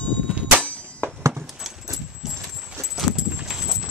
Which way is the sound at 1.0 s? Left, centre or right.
Left.